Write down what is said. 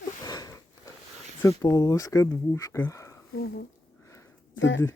Це Павловська двушка. Ого. Це